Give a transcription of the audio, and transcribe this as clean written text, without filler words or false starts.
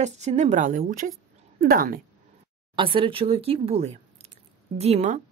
Не брали участь дами. А серед чоловіків були Діма.